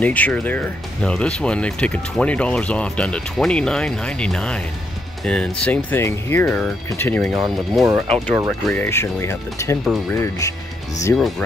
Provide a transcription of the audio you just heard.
Nature there. Now this one, they've taken $20 off down to $29.99. And same thing here, continuing on with more outdoor recreation, we have the Timberidge Zero